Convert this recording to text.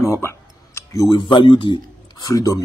N'ọkpa, you will value the freedom.